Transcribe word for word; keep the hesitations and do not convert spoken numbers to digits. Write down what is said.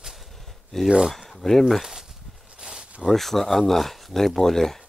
Ее время вышла она наиболее.